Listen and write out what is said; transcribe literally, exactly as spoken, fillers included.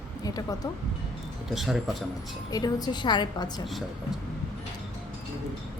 এটা কত? এটা সাড়ে পাঁচ আনা আছে। এটা হচ্ছে সাড়ে পাঁচ আনা। সাড়ে পাঁচ আনা।